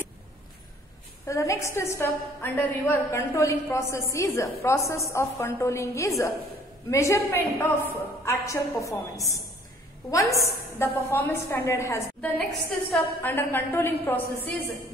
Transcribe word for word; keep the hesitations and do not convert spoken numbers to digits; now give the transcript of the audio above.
So the next step under your controlling process is process of controlling is measurement of actual performance. Once the performance standard has, the next step under controlling process is.